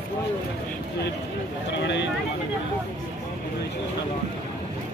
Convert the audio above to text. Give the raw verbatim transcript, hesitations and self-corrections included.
ایہہ پرانے زمانے دیاں فوٹوآں شیشہ لا کے۔